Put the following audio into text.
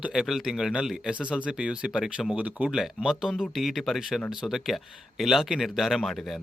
April ತಿಂಗಳಿನಲ್ಲಿ SSLC, PUC ಪರೀಕ್ಷೆ ಮುಗಿದ ಕೂಡಲೇ ಮತ್ತೊಂದು ಟಿಇಟಿ ಪರೀಕ್ಷೆ ನಡೆಸೋದಕ್ಕೆ ಇಲಾಖೆ ನಿರ್ಧಾರ ಮಾಡಿದೆ.